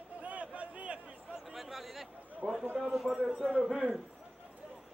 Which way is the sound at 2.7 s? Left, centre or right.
Right.